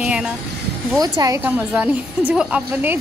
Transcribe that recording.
है ना, वो चाय का मज़ा नहीं जो अपने।